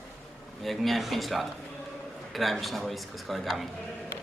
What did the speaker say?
Jak miałem 5 lat, grałem już na boisku z kolegami.